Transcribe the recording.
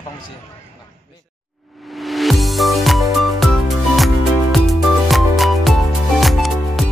Pangsi.